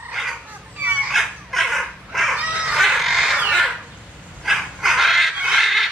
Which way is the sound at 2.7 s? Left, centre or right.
Centre.